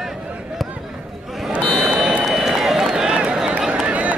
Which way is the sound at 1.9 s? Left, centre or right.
Centre.